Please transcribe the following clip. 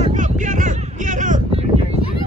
Get her! Get her!